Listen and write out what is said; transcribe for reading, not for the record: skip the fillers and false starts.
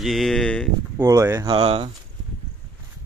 जी ओळ आहे हा.